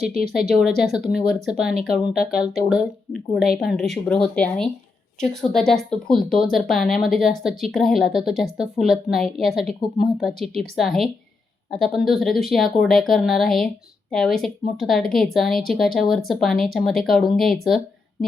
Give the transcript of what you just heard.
Tips आहे, जेवढं जास्त तुम्ही वरचं पाणी काढून टाकाल तेवढं कुरडाई पांढरी शुभ्र होते आणि चिकसुद्धा जास्त फुलतो. जर पाण्यामध्ये जास्त चीक राहिला तर तो जास्त फुलत नाही, यासाठी खूप महत्त्वाची टिप्स आहे. आता आपण दुसऱ्या दिवशी ह्या कुरड्या करणार आहे, त्यावेळेस एक मोठं ताट घ्यायचं आणि चिकाच्या वरचं पाणी याच्यामध्ये काढून घ्यायचं.